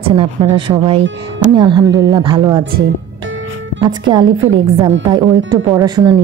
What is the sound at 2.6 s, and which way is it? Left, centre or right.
Speech, right.